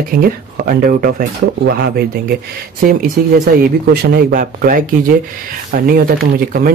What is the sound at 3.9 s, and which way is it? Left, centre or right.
Speech, right.